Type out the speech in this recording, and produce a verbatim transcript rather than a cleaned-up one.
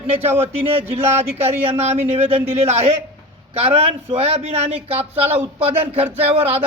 संघटनेच्या वतीने जिल्हा अधिकारी यांना आम्ही निवेदन दिलेलं आहे, कारण सोयाबीन आणि कापसाला उत्पादन खर्चावर आधार.